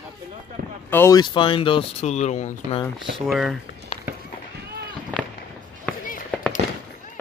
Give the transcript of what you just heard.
Always find those two little ones, man. Swear.